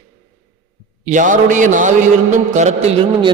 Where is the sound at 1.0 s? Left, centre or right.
Right.